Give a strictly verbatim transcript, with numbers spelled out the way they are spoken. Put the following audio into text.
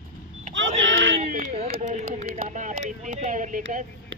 Ball Ninama अपनी तीसरा over लेकर।